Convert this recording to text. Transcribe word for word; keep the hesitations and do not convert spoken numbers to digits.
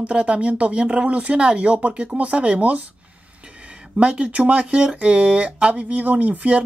Un tratamiento bien revolucionario porque, como sabemos, Michael Schumacher eh, ha vivido un infierno.